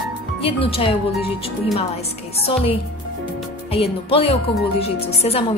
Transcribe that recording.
jednu čajovú lyžičku himalajskej soli a jednu polievkovú lyžicu sezamových.